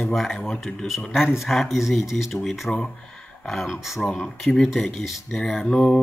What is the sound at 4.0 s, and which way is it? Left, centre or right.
Speech, centre.